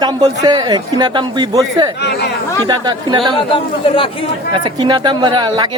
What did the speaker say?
দাম বলছে, কিনা দাম বলছে, কিনা দাম। আচ্ছা, কিনা দাম লাগে।